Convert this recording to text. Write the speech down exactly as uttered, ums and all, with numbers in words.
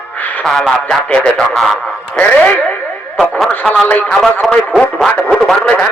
শালা জাতে দে ডাহা রে, তখন শালা লেখাবার সময় ফুট ভাট ফুট ভাট।